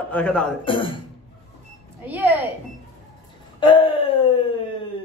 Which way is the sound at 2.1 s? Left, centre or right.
Centre.